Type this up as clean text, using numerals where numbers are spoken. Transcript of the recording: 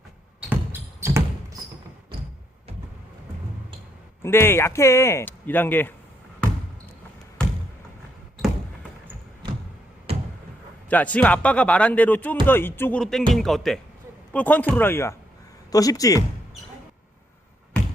근데 약해. 2단계. 자, 지금 아빠가 말한 대로 좀 더 이쪽으로 당기니까 어때? 볼 컨트롤하기가 더 쉽지?